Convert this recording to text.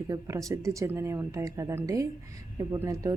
ప్రసిద్ధి చెందినవి ఉంటాయి కదండి. ఇప్పుడు నెల్లూరు.